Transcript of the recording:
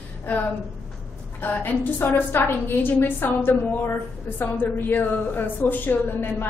And to sort of start engaging with some of the real social and